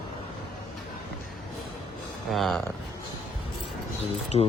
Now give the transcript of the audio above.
Yan. Dito.